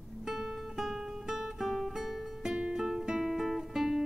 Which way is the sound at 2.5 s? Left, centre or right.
Centre.